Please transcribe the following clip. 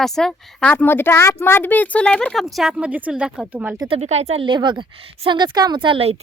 असं आतमध्ये, तर आतमध्ये बी चूल आहे बरं का आमच्या. आतमधली चूल दाखव तुम्हाला. तिथं बी काय चाललंय बघा, संगच कामं चालू आहे.